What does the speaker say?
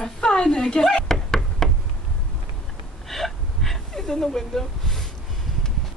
Finally again. He's in the window.